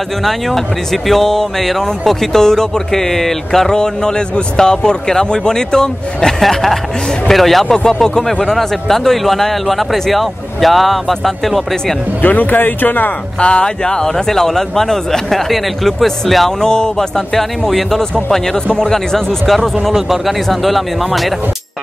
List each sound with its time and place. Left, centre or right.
0.2 s speech: centre
7.6 s speech: centre
12.2 s speech: left
13.4 s speech: centre
16.6 s speech: centre
17.4 s speech: centre